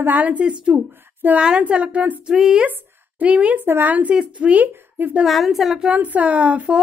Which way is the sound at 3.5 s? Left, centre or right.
Right.